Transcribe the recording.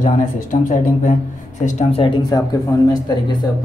जाना है system setting पे। सिस्टम सेटिंग से आपके फ़ोन में इस तरीके से।